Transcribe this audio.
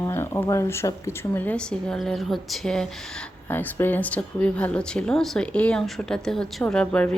Overall সব কিছু মিলে সিগালের হচ্ছে এক্সপিরিয়েন্সটা খুবই ভালো ছিল। সো এই অংশটাতে হচ্ছে ওরা।